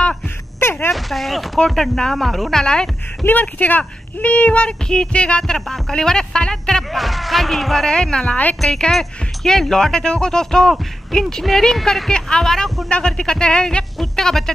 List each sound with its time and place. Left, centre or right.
0.6 s a sound: left
0.9 s speech: centre
1.8 s speech: centre
2.6 s speech: left
3.3 s speech: left
5.5 s speech: centre
6.9 s speech: centre
7.9 s speech: centre
14.1 s speech: centre